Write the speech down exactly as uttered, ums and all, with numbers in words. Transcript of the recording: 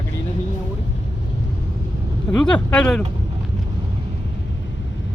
ગયું કે? આવ્યું આવ્યું.